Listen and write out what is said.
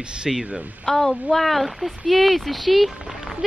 See them. Oh wow, this view. So she